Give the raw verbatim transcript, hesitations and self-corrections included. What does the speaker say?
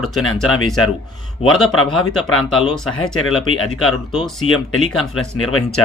పడొచ్చని అంచనా వేశారు. వరద ప్రభావిత ప్రాంతాల్లో సహాయ చర్యలపై అధికారులతో సీఎం టెలికాన్ఫరెన్స్ నిర్వహించారు.